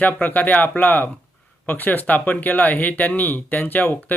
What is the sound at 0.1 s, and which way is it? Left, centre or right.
Speech, left.